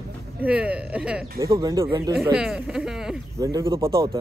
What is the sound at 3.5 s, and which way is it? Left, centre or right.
Speech, centre.